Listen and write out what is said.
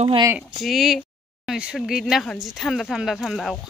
बेवहाय जि सुट गैयिनाखौनो जि थान्दा थान्दा थान्दा अखा।